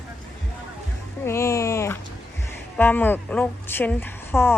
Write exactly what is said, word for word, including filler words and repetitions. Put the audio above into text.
นี่ ปลาหมึกลูกชิ้นทอด